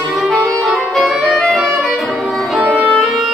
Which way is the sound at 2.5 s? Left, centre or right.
Right.